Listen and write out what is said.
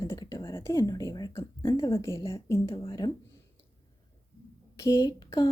இருந்துக்கிட்டு வர்றது என்னுடைய வழக்கம். அந்த வகையில் இந்த வாரம் கேட்கா.